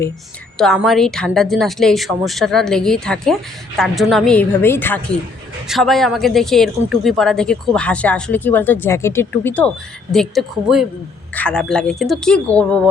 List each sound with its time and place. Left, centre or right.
0.6 s a woman's voice: centre